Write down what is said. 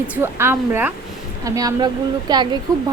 কিছু আমড়া, আমি আমড়াগুলোকে আগে খুব